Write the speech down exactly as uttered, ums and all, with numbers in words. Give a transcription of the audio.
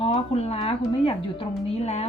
คุณล้าคุณไม่อยากอยู่ตรงนี้แล้ว